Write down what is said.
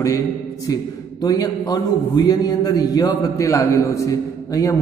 મળે છે. તો અહીંયા અનુભૂયની અંદર ય પ્રત્યય લાગેલો છે. અહીંયા.